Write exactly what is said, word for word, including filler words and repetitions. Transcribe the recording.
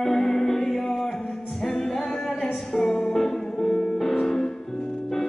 Your tenderness grows.